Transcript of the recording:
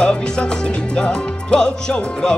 ვისაც მინდა თვალს ჩაუკრავ.